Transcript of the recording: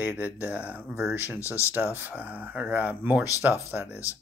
Versions of stuff, or more stuff, that is.